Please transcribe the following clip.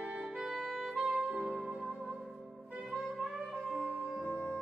(no speech)